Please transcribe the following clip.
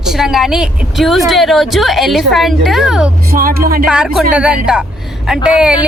వచ్చినాం కానీ ట్యూస్డే రోజు ఎలిఫెంట్ పార్క్ ఉండదంట. అంటే.